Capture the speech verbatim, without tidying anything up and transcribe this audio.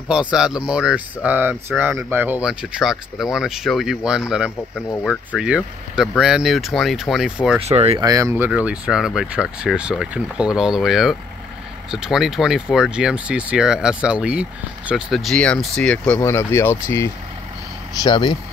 Paul Sadler Motors. Uh, I'm surrounded by a whole bunch of trucks, but I want to show you one that I'm hoping will work for you. The brand new twenty twenty-four, sorry, I am literally surrounded by trucks here, so I couldn't pull it all the way out. It's a twenty twenty-four G M C Sierra S L E, so it's the G M C equivalent of the L T Chevy.